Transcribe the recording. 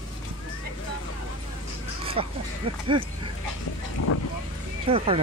这块。